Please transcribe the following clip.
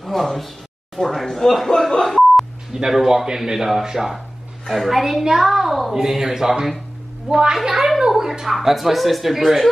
Oh, there's Fortnite. Look, look, look. You never walk in mid shot. Ever. I didn't know. You didn't hear me talking? Well, I don't know who you're talking to. That's my sister, Britt. There's